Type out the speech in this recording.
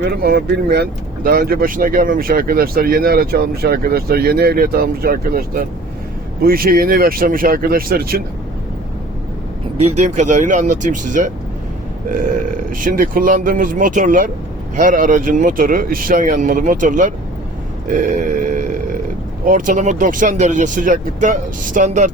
Ama bilmeyen, daha önce başına gelmemiş arkadaşlar, yeni araç almış arkadaşlar, yeni ehliyet almış arkadaşlar, bu işe yeni başlamış arkadaşlar için bildiğim kadarıyla anlatayım size. Şimdi kullandığımız motorlar, her aracın motoru, içten yanmalı motorlar ortalama 90 derece sıcaklıkta standart.